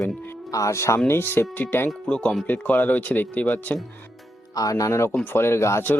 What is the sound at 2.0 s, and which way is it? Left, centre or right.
Speech, centre.